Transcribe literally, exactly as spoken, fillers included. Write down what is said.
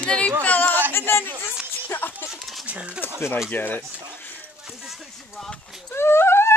And then he fell off, and then it just. Then I get it.